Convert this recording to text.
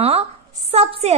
सबसे।